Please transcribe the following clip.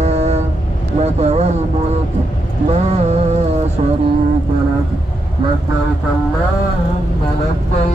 لك والملك لا شريك لك. لبيك اللهم لبيك.